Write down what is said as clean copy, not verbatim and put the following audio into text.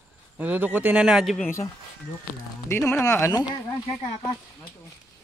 Madudukutin na na Ajib yung isa. Joke lang. Di naman na nga ano.